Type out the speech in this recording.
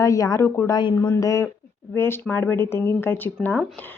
ಯಾರೂ ಕೂಡ ಇನ್ನು ಮುಂದೆ ವೇಸ್ಟ್ ಮಾಡಬೇಡಿ ತೆಂಗಿನಕಾಯಿ ಚಿಪ್ಪನ್ನ.